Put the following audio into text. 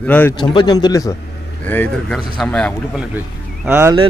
ར་བྱམས་པ་མཉམ་དུ་སླེབས་སོང་། इधर घर से सामने है, उड़ी पलट। ཨ་ལེ།